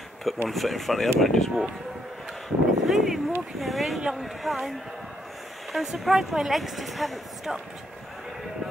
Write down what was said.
Put one foot in front of the other and just walk. Because we've been walking a really long time. I'm surprised my legs just haven't stopped.